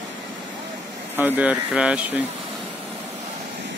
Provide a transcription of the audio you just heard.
How they are crashing.